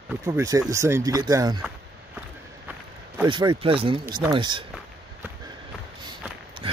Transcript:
It'll probably take the same to get down. But it's very pleasant, it's nice.